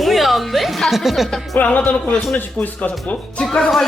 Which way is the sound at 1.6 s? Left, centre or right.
Left.